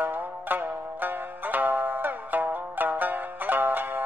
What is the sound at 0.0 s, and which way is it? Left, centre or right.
Zither, right.